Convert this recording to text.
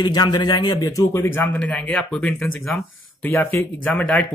Exam देने जाएंगे या बीएचयू कोई भी एग्जाम देने जाएंगे, आप कोई भी एंट्रेंस एग्जाम, तो ये आपके एग्जाम में डायरेक्ट।